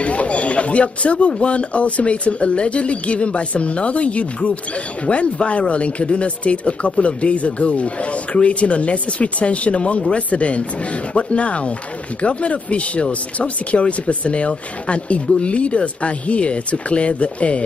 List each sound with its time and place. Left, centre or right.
0.0 s speech: left